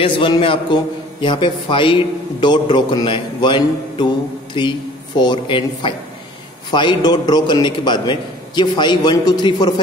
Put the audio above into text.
Phase 1 में आपको यहाँ पे 5 डॉट ड्रॉ करना है, 1 2 3 4 and 5। 5 dot draw करने के बाद में ये 5 1 2 3 4 5।